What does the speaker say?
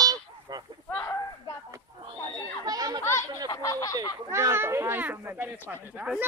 Gata, hai să mergem.